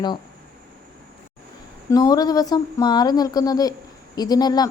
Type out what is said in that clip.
100 ദിവസം മാറി നിൽക്കുന്നത് ഇതിനെല്ലാം.